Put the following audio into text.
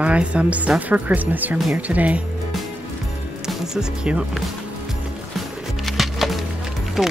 Buy some stuff for Christmas from here today. This is cute. The